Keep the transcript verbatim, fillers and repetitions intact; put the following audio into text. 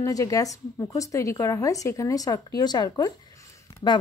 যে গ্যাস মুখোশ তৈরি করা হয় সেখানে সক্রিয় চারকোল।